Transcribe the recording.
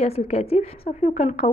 قياس الكتف صافي، وكنقوي.